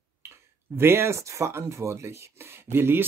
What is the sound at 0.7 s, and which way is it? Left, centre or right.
Speech, right.